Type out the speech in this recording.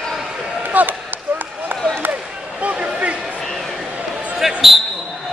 Up, 138. Move your feet.